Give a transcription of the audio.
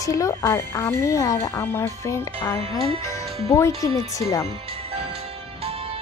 ছিল, আর আমি আর আমার ফ্রেন্ড আরহান বই কিনেছিলাম।